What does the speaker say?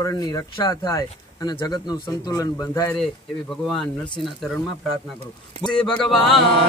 રક્ષા થાય અને જગતનું સંતુલન બંધાય રહે એવી ભગવાન નરસિંહના ચરણમાં પ્રાર્થના કરું. ભગવાન.